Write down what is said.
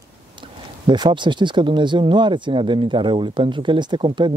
De fapt, să știți că Dumnezeu nu are reținerea de minte a răului, pentru că El este complet